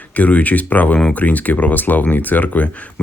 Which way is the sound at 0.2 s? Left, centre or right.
Left.